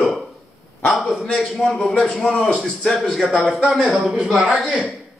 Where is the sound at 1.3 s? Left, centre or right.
Centre.